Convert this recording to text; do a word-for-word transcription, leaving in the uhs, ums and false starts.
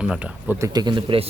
ওড়নাটা প্রত্যেকটা কিন্তু প্রাইস।